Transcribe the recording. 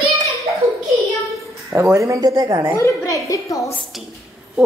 ഒരു മിനിറ്റത്തേക്കാണേ. ഒരു bread toast.